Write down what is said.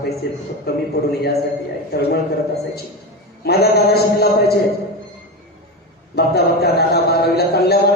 पैसे कमी पडू नये यासाठी आई तळमळ करत असायची. माझा दादा शिकला पाहिजे. बघता बघता दादा 12वीला चांगल्या.